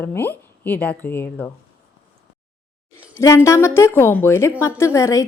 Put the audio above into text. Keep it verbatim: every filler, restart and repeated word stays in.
മാത്രമേ ഈടാക്കുകയുള്ളൂ. രണ്ടാമത്തെ കോംബോയിൽ പത്ത് വെറൈറ്റി.